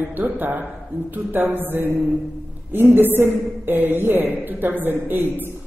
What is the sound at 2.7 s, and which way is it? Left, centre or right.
A woman's voice, right.